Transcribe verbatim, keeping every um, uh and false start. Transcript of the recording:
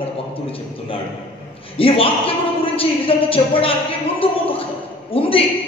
భక్తుడు చెప్తున్నాడు. ఈ వాక్యమును గురించి ఈ విధంగా చెప్పడానికి ముందు ఒక ఉంది.